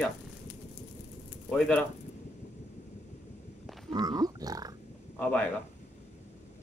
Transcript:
क्या? वो इधर आ, अब आएगा।